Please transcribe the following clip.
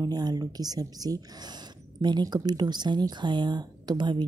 आलू की सब्ज़ी। मैंने कभी डोसा नहीं खाया तो भाभी।